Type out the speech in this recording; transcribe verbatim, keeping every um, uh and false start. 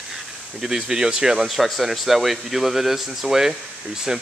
We do these videos here at Lenz Truck Center, so that way if you do live a distance away, or you simply